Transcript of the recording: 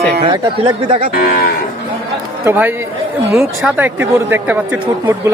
হ্যাঁ, একটা ফ্লেকভি দেখা। তো ভাই মুখ সাদা একটি গরু দেখতে পাচ্ছি, ঠুটমুট গুলো।